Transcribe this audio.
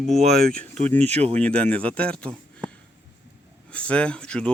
Бувають, тут нічого ніде не затерто. Все в чудовому.